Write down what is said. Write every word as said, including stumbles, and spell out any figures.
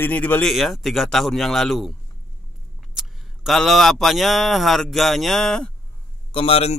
Ini dibeli ya tiga tahun yang lalu. Kalau apanya harganya kemarin.